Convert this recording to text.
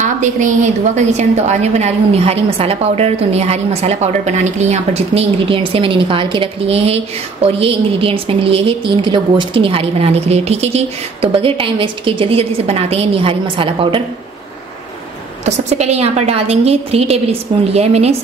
आप देख रहे हैं दुआ का किचन। तो आज मैं बना रही हूँ निहारी मसाला पाउडर। तो निहारी मसाला पाउडर बनाने के लिए यहाँ पर जितने इंग्रेडिएंट्स हैं मैंने निकाल के रख लिए हैं और ये इंग्रेडिएंट्स मैंने लिए हैं 3 किलो गोश्त की निहारी बनाने के लिए। ठीक है जी, तो बगैर टाइम वेस्ट के जल्दी जल्दी से बनाते हैं निहारी मसाला पाउडर। तो सबसे पहले यहाँ पर डाल देंगे 3 टेबल स्पून लिया है मैंने।